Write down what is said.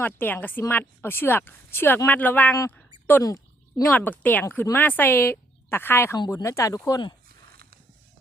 อดแตงก็สิมัดเอาเชือกมัดระหว่างต้นยอดบักแตงขึ้นมาใส่ตะข่ายข้างบนนะจ๊ะทุกคน